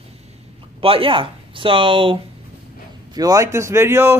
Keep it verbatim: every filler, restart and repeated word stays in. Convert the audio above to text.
But yeah, so if you like this video,